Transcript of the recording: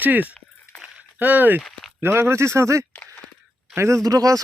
এই ঝগড়া করেছিস কেন তুই? আমি তো দুটো কথা।